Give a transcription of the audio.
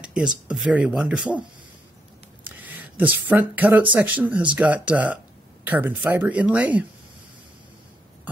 Is very wonderful. This front cutout section has got carbon fiber inlay.